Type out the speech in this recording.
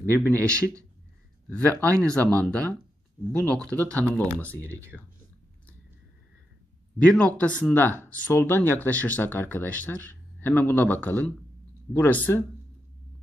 Birbirine eşit ve aynı zamanda bu noktada tanımlı olması gerekiyor. Bir noktasında soldan yaklaşırsak arkadaşlar, hemen buna bakalım. Burası.